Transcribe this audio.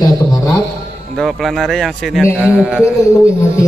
Saya berharap Untuk planare yang sini ada nyupir luwih hati.